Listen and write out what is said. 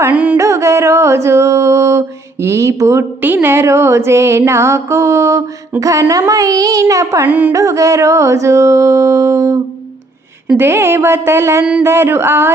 పండుగ రోజు. ఈ పుట్టిన రోజే నాకు ఘనమైన పండుగ రోజు. దేవతలందరూ.